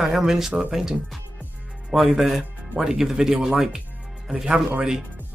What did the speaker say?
I am really slow at painting. While you're there, why don't you give the video a like? And if you haven't already,